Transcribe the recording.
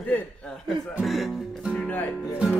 Did. It's tonight.